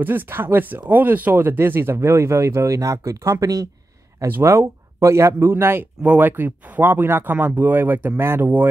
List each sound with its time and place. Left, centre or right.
0.0 s speech: right
4.4 s speech: right
8.2 s speech: right